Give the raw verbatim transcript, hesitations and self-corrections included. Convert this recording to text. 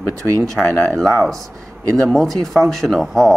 Between China and Laos in the multifunctional hall.